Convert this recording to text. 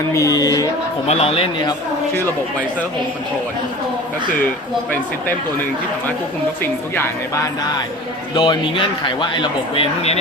มันมีผมมาลองเล่นนี่ครับ ชื่อระบบ Wiser Home Control ก็คือเป็น system ตัวหนึ่งที่สามารถควบคุมทุกสิ่งทุกอย่างในบ้านได้ โดยมีเงื่อนไขว่าไอ้ระบบเวรพวกนี้